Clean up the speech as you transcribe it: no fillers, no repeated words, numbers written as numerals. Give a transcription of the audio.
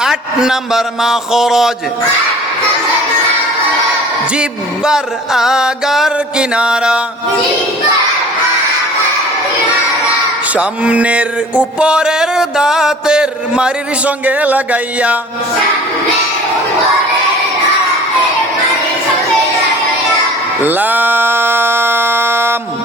8 number মাখরজ, জিহ্বার agar কিনারা সামনের উপরের দাঁতের মারির সঙ্গে লাগাইয়া লাম।